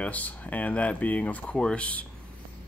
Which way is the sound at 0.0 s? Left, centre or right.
Centre.